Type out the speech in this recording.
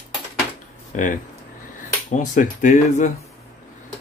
É, com certeza.